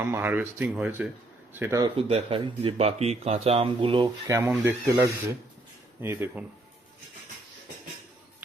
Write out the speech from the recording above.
আম harvesting হয়েছে সেটাও একটু দেখাই যে বাকি কাঁচা আমগুলো কেমন দেখতে লাগছে। এই দেখুন।